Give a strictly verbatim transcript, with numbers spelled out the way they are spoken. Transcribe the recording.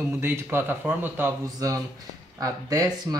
Eu mudei de plataforma, eu estava usando a décima.